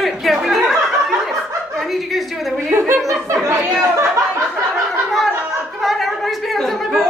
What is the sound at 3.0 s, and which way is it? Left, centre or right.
Speech, right.